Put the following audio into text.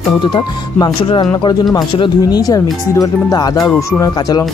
হতে থাক। মাংসটা রান্না করার জন্য মাংসটা ধুয়ে নিয়েছি, আর মিক্সির বাটির মধ্যে আদা, রসুন আর কাঁচা লঙ্কা।